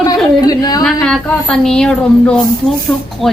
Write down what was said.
คืนนะคะ ก็ตอนนี้รวมๆทุกๆคน